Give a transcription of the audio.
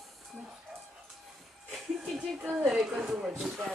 Qué chistoso se ve con su bolsita.